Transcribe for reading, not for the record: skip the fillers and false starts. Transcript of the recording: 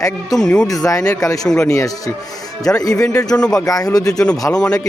একদম নিউ ডিজাইনের কালেকশনগুলো নিয়ে আসছি। যারা ইভেন্টের জন্য বা গায়ে হলুদের জন্য ভালো মানের।